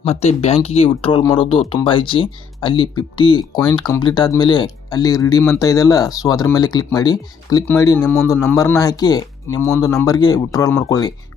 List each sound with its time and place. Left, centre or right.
0.0 s speech: left